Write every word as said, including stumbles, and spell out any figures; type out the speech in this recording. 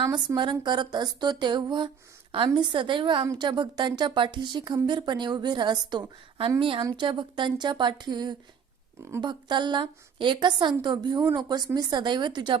नामस्मरण करत असतो तेव्हा आम्ही सदैव आमच्या भक्तांच्या पाठीशी खंबीरपणे उभे असतो. आम्ही आमच्या भक्तांच्या पाठी भक्ताला एकच सांगतो, भिवू नकोस, मी सदैव तुझ्या.